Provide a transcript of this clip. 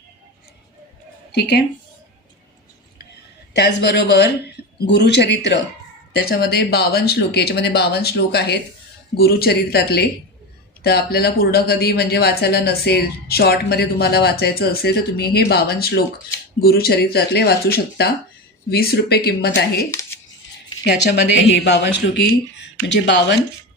ठीक आहे. त्याचबरोबर गुरुचरित्र, त्याच्यामध्ये 52 श्लोक, याच्यामध्ये 52 श्लोक आहेत गुरुचरित्रातले. तर आपल्याला पूर्ण कधी म्हणजे वाचायला नसेल, शॉर्टमध्ये तुम्हाला वाचायचं असेल, तर तुम्ही हे 52 श्लोक गुरुचरित्रातले वाचू शकता. 20 रुपये किंमत आहे. याच्यामध्ये हे 52 श्लोकी म्हणजे 52.